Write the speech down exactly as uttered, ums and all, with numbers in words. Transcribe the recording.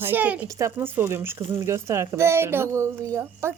Hareketli kitap nasıl oluyormuş kızım, bir göster Böyle arkadaşlarına. oluyor. Bak.